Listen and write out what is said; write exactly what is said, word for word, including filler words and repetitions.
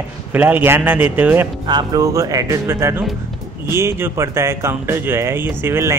फ़िलहाल ज्ञान ना देते हुए आप लोगों को एड्रेस बता दूं। ये जो पड़ता है काउंटर जो है ये सिविल लाइन।